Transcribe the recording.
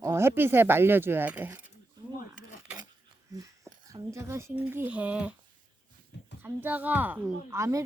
햇빛에 말려줘야 돼. 감자가 신기해. 감자가 아메.